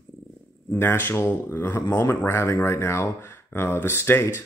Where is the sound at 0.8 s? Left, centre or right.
Left.